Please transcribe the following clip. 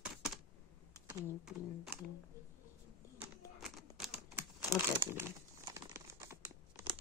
Вот эти две.